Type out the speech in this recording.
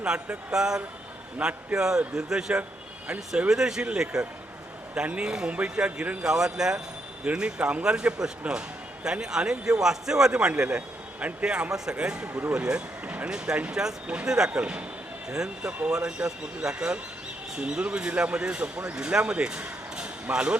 नाटककार, नाट्य दिग्दर्शक आणि संवेदनशील लेखक, त्यांनी मुंबईच्या गिरण गावातल्या गिरणी कामगारांचे प्रश्न त्यांनी अनेक जे वास्तववादी मांडलेले आहे आणि ते आम्हा सगळ्यांचे गुरुवर्य आहेत. आणि त्यांच्या स्मृतीदाखल, जयंत पवारांच्या स्मृतीदाखल सिंधुदुर्ग जिल्ह्यामध्ये, संपूर्ण जिल्ह्यामध्ये मालवण.